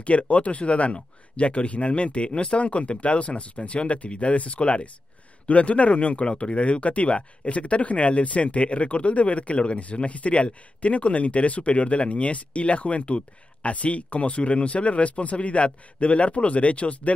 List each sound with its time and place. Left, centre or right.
0.0 s speech: left